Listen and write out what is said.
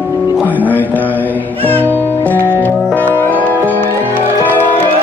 When I die.